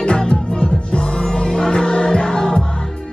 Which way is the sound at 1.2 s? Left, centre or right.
Left.